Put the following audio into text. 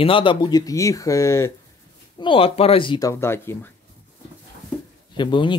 И надо будет их, ну, от паразитов дать им. Чтобы у них.